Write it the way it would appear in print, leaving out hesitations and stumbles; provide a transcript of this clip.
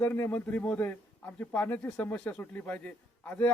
आदरणीय मंत्री महोदय, आमची पाण्याची समस्या सुटली पाहिजे. आजही.